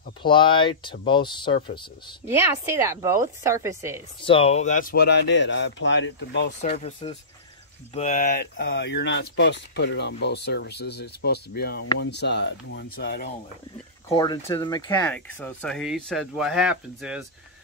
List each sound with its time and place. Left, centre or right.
0.2 s speech: centre
2.2 s speech: centre
4.2 s speech: centre; by 6.5 s left
6.6 s speech: left
14.0 s speech: centre